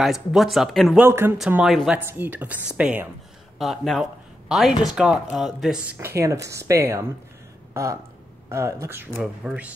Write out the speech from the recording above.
Guys, what's up, and welcome to my Let's Eat of Spam. Now, I just got this can of Spam. It looks reversed.